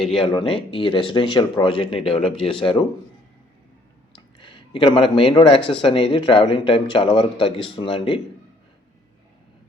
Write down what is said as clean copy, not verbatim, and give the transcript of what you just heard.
ఏరియాలోనే ఈ రెసిడెన్షియల్ ప్రాజెక్ట్ని డెవలప్ చేశారు. ఇక్కడ మనకు main road access అనేది ట్రావెలింగ్ టైం చాలా వరకు తగ్గిస్తుందండి.